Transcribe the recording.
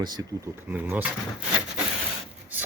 Інститут, от не у нас.